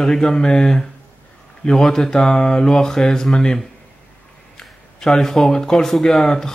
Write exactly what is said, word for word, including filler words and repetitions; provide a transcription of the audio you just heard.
אפשרי גם לראות את הלוח זמנים. אפשר לבחור את כל סוגי התחרויות.